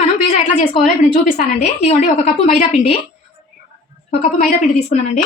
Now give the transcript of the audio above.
మనం పిజ్జా ఎట్లా చేసుకోవాలో ఇప్పుడు నేను చూపిస్తానండి. ఇదిగోండి, ఒక కప్పు మైదా పిండి, ఒక కప్పు మైదా పిండి తీసుకున్నానండి.